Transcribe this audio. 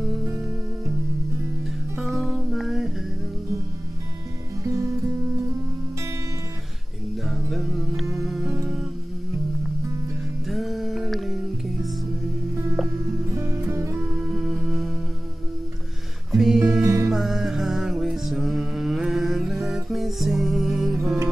Hold my hand in another room, darling, kiss me. Fill my heart with song and let me sing.